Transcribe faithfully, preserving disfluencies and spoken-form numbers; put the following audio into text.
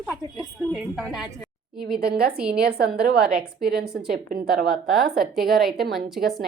పచ్చడి చేసుకుని తింటాం న్యాచురల్. ఈ విధంగా సీనియర్స్ అందరూ వారి ఎక్స్పీరియన్స్ చెప్పిన తర్వాత సత్య గారు అయితే మంచిగా.